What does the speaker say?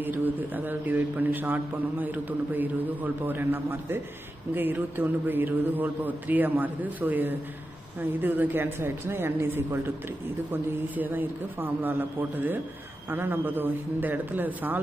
20, அதாவது டிவைட் பண்ணி ஷார்ட் பண்ணோம்னா 21/20 ஹோல் பவர் என்ன மாறுது. இங்கே 21/20 ஹோல் பவர் 3ஆக மாறுது. ஸோ இது இதுவும் கேன்சல் ஆகிடுச்சுன்னா n is equal to 3. இது கொஞ்சம் ஈஸியாக தான் இருக்குது ஃபார்முலாவில் போட்டது. ஆனால் நம்ம இந்த இடத்துல சால்வ்.